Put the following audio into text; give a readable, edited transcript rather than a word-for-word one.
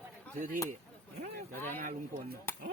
ซื้อที่แถวๆหน้าลุงพล